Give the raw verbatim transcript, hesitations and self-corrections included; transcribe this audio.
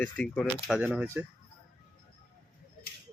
Testing করে সাজানো হয়েছে।